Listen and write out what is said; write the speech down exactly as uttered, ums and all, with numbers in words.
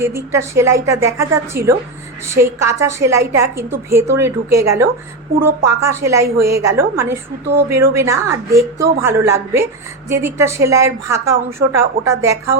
যেদিকটা সেলাইটা দেখা যাচ্ছিল সেই কাঁচা সেলাইটা কিন্তু ভেতরে ঢুকে গেল, পুরো পাকা সেলাই হয়ে গেল, মানে সুতো বেরোবে না আর দেখতেও ভালো লাগবে। যেদিকটা সেলাইয়ের ফাঁকা অংশটা ওটা দেখাও।